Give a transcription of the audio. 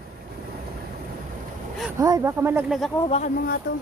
Ay, baka malaglag ako. Hawakan mo nga to.